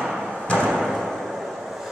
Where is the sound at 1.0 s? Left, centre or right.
Centre.